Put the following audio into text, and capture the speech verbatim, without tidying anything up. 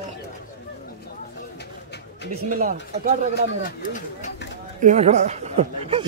बिस्मिल्लाह, अकड़ रगड़ा मेरा। ये रगड़ा।